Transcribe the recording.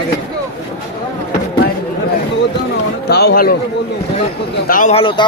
তাও ভালো, তাও ভালো, তাও।